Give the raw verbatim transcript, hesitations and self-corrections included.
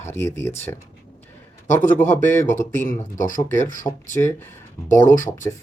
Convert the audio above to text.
হারিয়ে দিয়েছে। তর্কযোগ্যভাবে গত তিন দশকের সবচেয়ে বড়, সবচেয়ে।